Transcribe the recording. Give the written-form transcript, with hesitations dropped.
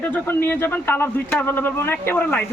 এটা যখন নিয়ে যাবেন, কালার দুইটা অ্যাভেলেবেল পাবেন, একেবারে লাইট।